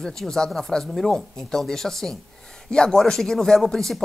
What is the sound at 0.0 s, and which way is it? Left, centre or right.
Speech, centre.